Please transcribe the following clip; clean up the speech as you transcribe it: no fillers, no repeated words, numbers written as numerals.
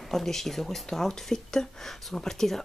Ho deciso questo outfit, sono partita.